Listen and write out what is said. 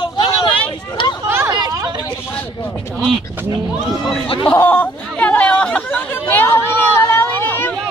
โอ้ยังเร็ว เร็วเร็วเร็วพี่ดิม